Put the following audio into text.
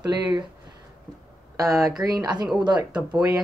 Blue, green. I think all the boyish.